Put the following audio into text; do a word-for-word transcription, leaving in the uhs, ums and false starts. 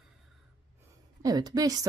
Evet, beş